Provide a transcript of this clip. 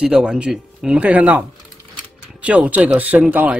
的玩具，你们可以看到，就这个身高来。